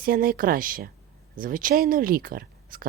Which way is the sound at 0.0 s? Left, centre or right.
Right.